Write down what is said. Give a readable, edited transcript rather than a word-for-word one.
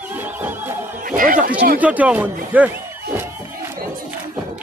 Wenza gijima uthotho nje.